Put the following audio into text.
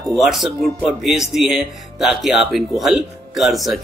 WhatsApp group पर भेज दी हैं ताकि आप इनको हल कर सकें।